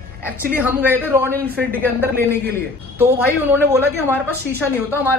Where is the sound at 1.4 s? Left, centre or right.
Right.